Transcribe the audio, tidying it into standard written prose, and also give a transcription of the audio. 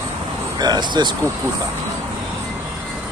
Esto es Cúcuta.